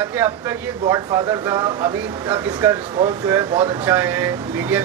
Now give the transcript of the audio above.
कि अब तक ये गॉडफादर था, अभी तक इसका रिस्पॉन्स जो है बहुत अच्छा है, मीडिया।